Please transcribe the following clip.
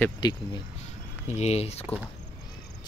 Septic में ये इसको।